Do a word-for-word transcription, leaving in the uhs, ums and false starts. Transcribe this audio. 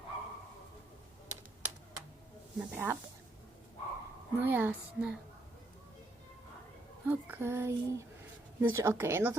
Naprawdę? No jasne. Okej. Znaczy okej, no to.